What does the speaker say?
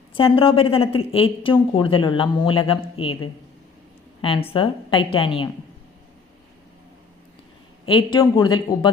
ചന്ദ്രോപരിതലത്തിൽ ഏറ്റവും കൂടുതലുള്ള മൂലകം ഏത്? Answer titanium. ഏറ്റവും കൂടുതൽ.